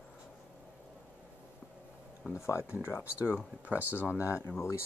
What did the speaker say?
When the 5-pin drops through, it presses on that and releases.